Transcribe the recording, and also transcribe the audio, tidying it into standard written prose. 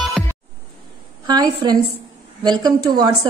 Hi friends, welcome to WhatsApp.